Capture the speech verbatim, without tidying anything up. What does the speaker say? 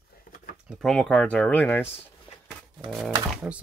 The promo cards are really nice. Uh, there's